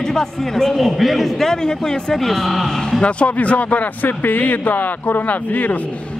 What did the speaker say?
De vacinas. E eles devem reconhecer isso. Na sua visão agora, a CPI da coronavírus